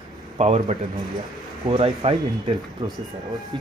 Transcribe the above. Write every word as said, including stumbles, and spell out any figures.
Power button हो गया, core i five Intel processor. और।